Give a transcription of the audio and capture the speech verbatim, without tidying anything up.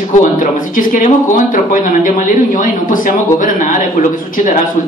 Contro, ma se ci schieriamo contro poi non andiamo alle riunioni, non possiamo governare quello che succederà sul